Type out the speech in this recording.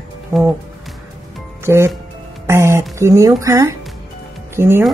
6 7 8กี่นิ้วคะ กี่นิ้ว